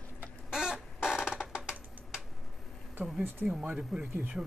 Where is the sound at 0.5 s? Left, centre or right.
Centre.